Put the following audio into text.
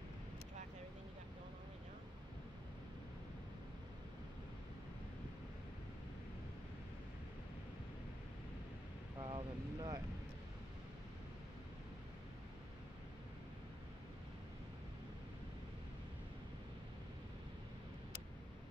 Track everything you got going on right now. The nut.